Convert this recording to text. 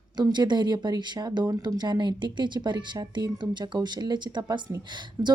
तुमचे धैर्य परीक्षा. 2. तुमच्या नैतिकतेची परीक्षा. 3. तुमच्या कौशल्याची तपासणी. जो.